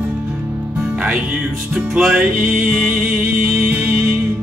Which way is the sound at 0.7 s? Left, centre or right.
Centre.